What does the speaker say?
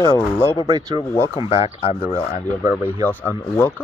Hello, Beverly Troop. Welcome back. I'm the real Andy of Beverly Hills, and welcome.